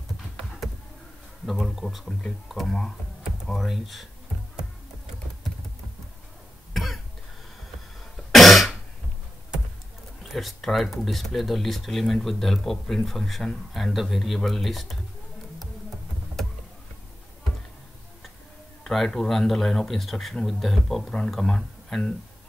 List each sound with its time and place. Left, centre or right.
1.4 s speech: centre
6.7 s cough: centre
8.3 s cough: centre
10.2 s speech: centre
18.9 s speech: centre